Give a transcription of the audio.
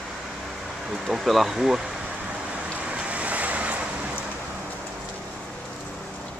Ou então pela rua.